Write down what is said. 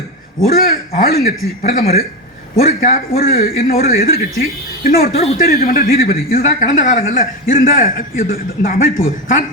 ஒரு ஆளுங்கட்சி பிரதமர், ஒரு இன்னொரு எதிர்கட்சி, இன்னொருத்தர் உச்சநீதிமன்ற நீதிபதி. இதுதான் கடந்த காலங்களில் இருந்த இந்த அமைப்பு.